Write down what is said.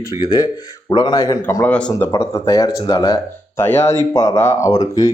இருக்குது. உலகநாயகன் கமலஹாசன் இந்த படத்தை தயாரிச்சிருந்தால தயாரிப்பாளராக அவருக்கு.